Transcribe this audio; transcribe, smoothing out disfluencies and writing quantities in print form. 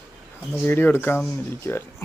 അന്ന് വീഡിയോ എടുക്കാമെന്നിരിക്കുമായിരുന്നു.